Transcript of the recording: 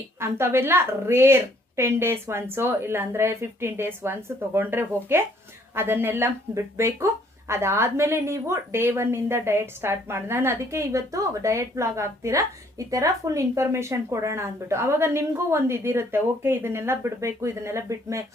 ಅಂಥವೆಲ್ಲ rare 10 days once ಇಲ್ಲಾಂದರೆ 15 days once ತೊಗೊಂಡ್ರೆ ಓಕೆ. ಅದನ್ನೆಲ್ಲ ಬಿಡಬೇಕು. ಅದಾದಮೇಲೆ ನೀವು ಡೇ 1ಇಂದ ಡಯಟ್ ಸ್ಟಾರ್ಟ್ ಮಾಡಿ. ನಾನು ಅದಕ್ಕೆ ಇವತ್ತು ಡಯಟ್ ವ್ಲಾಗ್ ಹಾಕ್ತೀರಾ, ಈ ಥರ ಫುಲ್ ಇನ್ಫಾರ್ಮೇಷನ್ ಕೊಡೋಣ ಅಂದ್ಬಿಟ್ಟು. ಅವಾಗ ನಿಮಗೂ ಒಂದು ಇದಿರುತ್ತೆ, ಓಕೆ ಇದನ್ನೆಲ್ಲ ಬಿಡಬೇಕು, ಇದನ್ನೆಲ್ಲ ಬಿಟ್ಮೇ.